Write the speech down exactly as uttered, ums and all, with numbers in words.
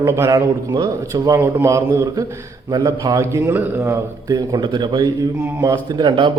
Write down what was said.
ഫലമാണ് കൊടുക്കുന്നത്. ചൊവ്വ അങ്ങോട്ട് മാറുന്നവർക്ക് നല്ല ഭാഗ്യങ്ങൾ കൊണ്ടുത്തരും. അപ്പോൾ ഈ മാസത്തിന്റെ രണ്ടാം.